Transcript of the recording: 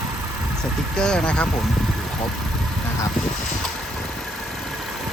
สติกเกอร์นะครับผมอยู่ครบนะครับ